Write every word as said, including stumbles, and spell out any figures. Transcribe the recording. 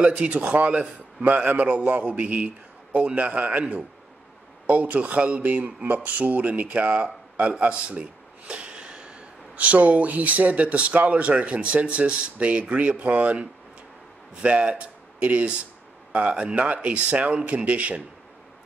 التي تخالف ما أمر الله به أو نهى عنه أو تخل بمقصود النكاح الأصلي. So he said that the scholars are in consensus, they agree upon that it is uh, not a sound condition.